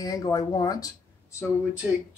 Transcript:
Angle I want. So we would take